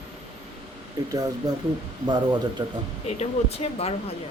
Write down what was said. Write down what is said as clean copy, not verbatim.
এটা আসবে আপু 12,000 টাকা। এটা হচ্ছে 12,000।